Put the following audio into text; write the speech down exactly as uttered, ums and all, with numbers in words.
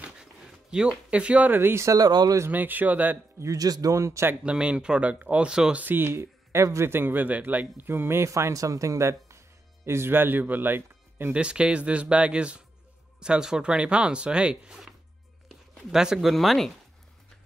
You, if you are a reseller, always make sure that you just don't check the main product. Also see everything with it. Like, you may find something that is valuable. Like in this case, this bag is sells for twenty pounds. So hey, that's a good money.